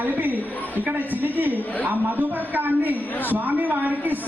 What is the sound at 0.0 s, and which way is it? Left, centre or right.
A woman's voice, right.